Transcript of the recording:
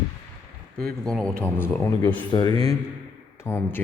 Böyük bir qonaq otağımız var. Onu göstərim. Tam.